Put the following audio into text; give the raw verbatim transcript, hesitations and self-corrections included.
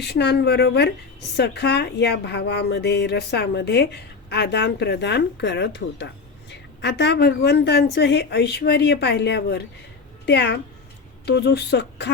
कृष्णांबरोबर सखा या भावामध्ये, रसामध्ये आदान प्रदान करत होता. आता भगवंतांचं हे ऐश्वर पाहिल्यावर त्या तो जो सखा.